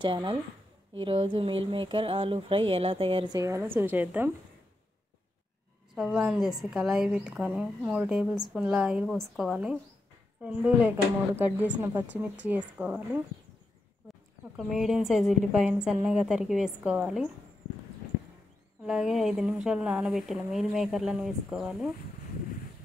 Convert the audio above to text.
Channel. ఈరోజు meal maker aloo fry ఎలా తయారు చేయాలో చూసేద్దాం. స్టవ్ ఆన్ చేసి కళాయి పెట్టుకొని 3 టేబుల్ స్పూన్ల ఆయిల్ పోసుకోవాలి. 2 లేక 3 కట్ చేసిన పచ్చిమిర్చి వేసుకోవాలి. ఒక మీడియం సైజు ఉల్లిపాయను సన్నగా తరిగి వేసుకోవాలి. అలాగే 5 నిమిషాలు నానబెట్టిన మీల్ మేకర్లను వేసుకోవాలి.